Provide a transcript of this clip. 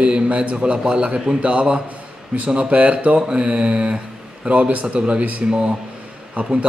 In mezzo con la palla che puntava, mi sono aperto e Roby è stato bravissimo a puntare.